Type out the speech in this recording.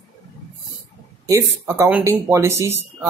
If accounting policies